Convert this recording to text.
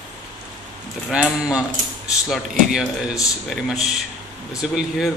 The RAM slot area is very much visible here.